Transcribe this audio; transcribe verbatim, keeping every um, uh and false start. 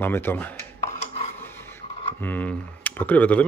Mamy tą mm, pokrywę do.